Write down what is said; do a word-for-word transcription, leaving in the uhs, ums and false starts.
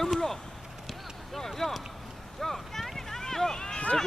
물러? 야, 야, 야, 야.